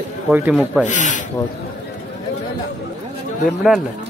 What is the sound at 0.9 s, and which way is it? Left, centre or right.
Rub, left.